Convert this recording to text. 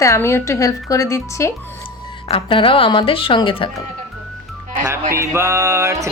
আমিও একটু হেল্প করে দিচ্ছি, আপনারাও আমাদের সঙ্গে থাকুন। Happy birthday.